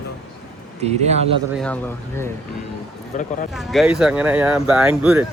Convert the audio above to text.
തീരെ ആളില്ലാത്ത ട്രെയിനാണല്ലോ അല്ലേ? ഇവിടെ കുറെ ഗൈസ്, അങ്ങനെ ഞാൻ ബാംഗ്ലൂർ.